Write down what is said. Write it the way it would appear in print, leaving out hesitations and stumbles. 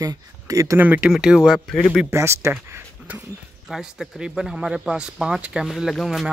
इतने मिट्टी मिट्टी हुआ है फिर भी बेस्ट है। तो गाइस तकरीबन हमारे पास 5 कैमरे लगे हुए हैं। मैं।